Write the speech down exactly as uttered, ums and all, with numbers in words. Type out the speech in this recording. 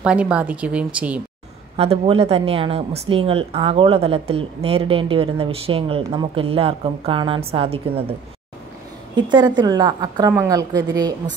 പനി ബാധിക്കുകയും ചെയ്യും. അതുപോലെ തന്നെയാണ് മുസ്ലിങ്ങൾ ആഗോളതലത്തിൽ നേരിടേണ്ടി വരുന്ന വിഷയങ്ങൾ നമുക്കെല്ലാവർക്കും കാണാൻ സാധിക്കുന്നത്. ഇത്തരത്തിലുള്ള അക്രമങ്ങൾക്കെതിരെ.